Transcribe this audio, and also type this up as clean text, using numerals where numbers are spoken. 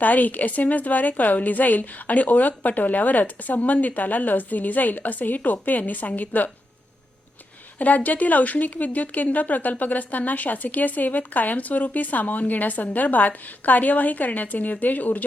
तारीख SMSद्वारे कळवली जाईल आणि ओळख पटवल्यावरच संबंधिताला लस दिली जाईल, असंही टोपे यांनी सांगितलं. राज्यातील औष्णिक विद्युत केंद्र प्रकल्पग्रस्तांना शासकीय सेवेत कायमस्वरूपी सामावून घेण्यासंदर्भात कार्यवाही करण्याचे निर्देश ऊर्जा.